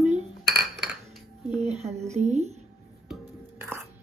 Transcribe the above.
ये हल्दी।